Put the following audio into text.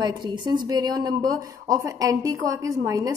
By 3. Since baryon number of an antiquark is minus